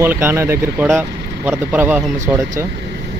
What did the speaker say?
కానా దగ్గర కూడా వరద ప్రవాహం చూడొచ్చు.